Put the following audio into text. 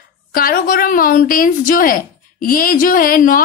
Karakoram mountains जो है ये जो है